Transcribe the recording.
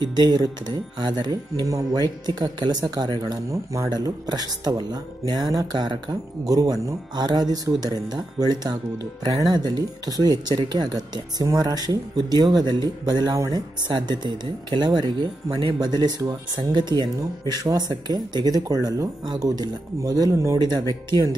ಇದ್ದೇ ಇರುತ್ತದೆ. ಆದರೆ ನಿಮ್ಮ ವೈಯಕ್ತಿಕ ಕೆಲಸ ಕಾರ್ಯಗಳನ್ನು ಮಾಡಲು ಪ್ರಶಸ್ತವಲ್ಲ. ಜ್ಞಾನಕಾರಕ ಗುರುವನ್ನು ಆರಾಧಿಸುವುದರಿಂದ ಒಳಿತಾಗುವುದು. ಪ್ರಯಾಣದಲ್ಲಿ ತುಸು ಎಚ್ಚರಿಕೆ ಅಗತ್ಯ. ಸಿಂಹರಾಶಿ, ಉದ್ಯೋಗದಲ್ಲಿ ಬದಲಾವಣೆ ಸಾಧ್ಯತೆ ಇದೆ. ಕೆಲವರಿಗೆ ಮನೆ ಬದಲಿಸುವ ಸಂಗತಿಯನ್ನು ವಿಶ್ವಾಸಕ್ಕೆ ತೆಗೆದುಕೊಳ್ಳಲು ಆಗುವುದಿಲ್ಲ. ಮೊದಲು ನೋಡಿದ ವ್ಯಕ್ತಿಯೊಂದಿಗೆ.